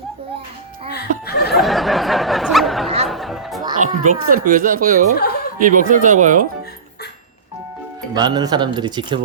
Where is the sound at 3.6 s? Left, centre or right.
Right.